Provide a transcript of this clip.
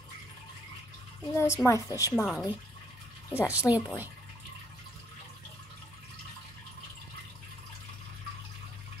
And there's my fish, Marley. He's actually a boy.